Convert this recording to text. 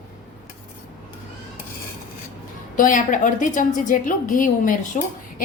તો અહીં આપણે અડધી ચમચી જેટલું ઘી ઉમેરશું.